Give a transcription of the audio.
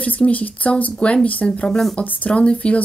Wszystkim jeśli chcą zgłębić ten problem od strony filozoficznej.